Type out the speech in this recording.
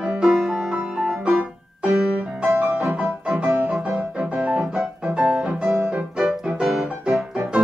(no speech)